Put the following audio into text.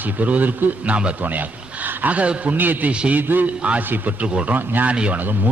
பெறுவதற்கு நாம துணையாகும். ஆக புண்ணியத்தை செய்து ஆசை பெற்றுக்கொள்றோம். ஞானியை வணக்கம்.